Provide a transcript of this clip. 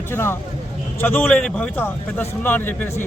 వచ్చిన చదువు లేని భవిత పెద్ద సున్నా అని చెప్పేసి.